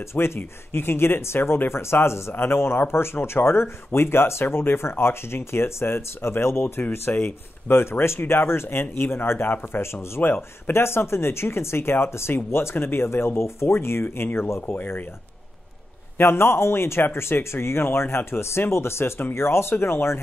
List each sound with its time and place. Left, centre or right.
0.1 s speech: left
10.2 s speech: left
10.7 s speech: left
14.8 s speech: left
16.2 s speech: left